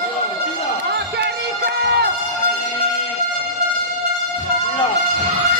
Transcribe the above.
Tira! Occhio Enrico! Tira!